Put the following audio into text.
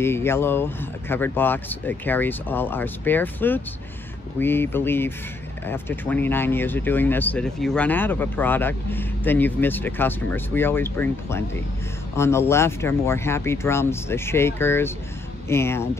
The yellow covered box carries all our spare flutes. We believe after 29 years of doing this that if you run out of a product, then you've missed a customer. So we always bring plenty. On the left are more happy drums, the shakers, and